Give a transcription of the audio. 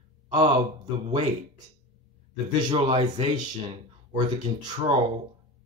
of the weight, the visualization, or the control.